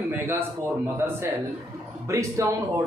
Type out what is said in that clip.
Megaspore mother cell breaks down और